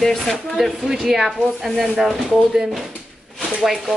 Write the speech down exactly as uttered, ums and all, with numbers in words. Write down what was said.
There's some, they're Fuji apples, and then the golden, the white gold.